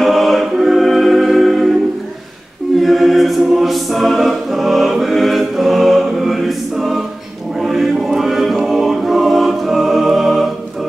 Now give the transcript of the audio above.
Nekünk. Jézus szerette, védte, őrizte, oly boldoggá tette.